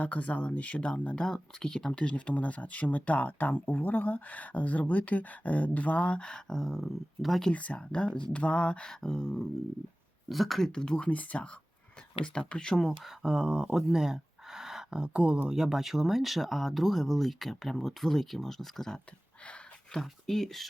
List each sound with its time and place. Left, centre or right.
0.0 s speech: left; by 1.9 s centre
1.9 s speech: left; by 7.4 s centre
7.5 s speech: left
10.2 s speech: centre
10.7 s speech: centre
11.1 s speech: left; by 12.9 s centre
13.0 s speech: centre
15.4 s speech: centre